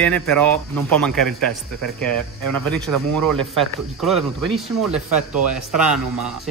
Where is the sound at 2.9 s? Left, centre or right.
Right.